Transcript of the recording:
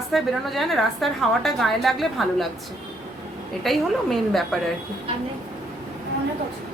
রাস্তায় বেরোনো যায় না, রাস্তার হাওয়াটা গায়ে লাগলে ভালো লাগছে, এটাই হলো মেন ব্যাপার আর কি। অনেক আছে।